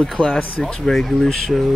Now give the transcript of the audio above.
The classics, Regular Show.